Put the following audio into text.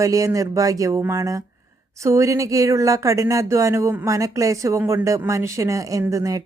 വലിയ നിർഭാഗ്യവുമാണ്. സൂര്യന് കീഴുള്ള കഠിനാധ്വാനവും മനക്ലേശവും കൊണ്ട് മനുഷ്യന് എന്ത് നേട്ടം?